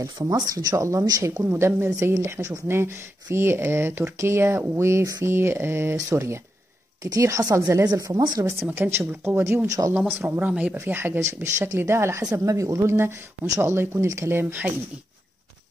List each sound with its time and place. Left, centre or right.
0.0 s speech: right
1.2 s speech: right
7.8 s speech: right
8.7 s speech: right
9.7 s speech: right
9.9 s speech: centre; by 12.2 s right
12.2 s speech: right